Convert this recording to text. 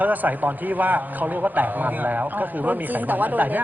เขาจะใส่ตอนที่ว่าเขาเรียกว่าแตกมันแล้ว ก็คือว่ามีไขมันแต่เนี่ย